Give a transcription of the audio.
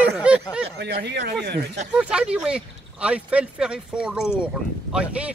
Well, you're here anyway, Richard. But anyway, I felt very forlorn. I hate.